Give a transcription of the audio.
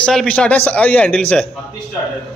Self start है, ये handle से।